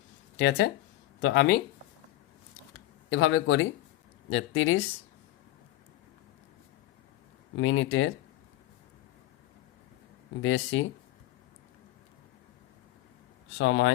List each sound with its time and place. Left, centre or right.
0.3 s speech: left
3.1 s speech: left
7.5 s speech: left
10.4 s speech: left
13.6 s speech: left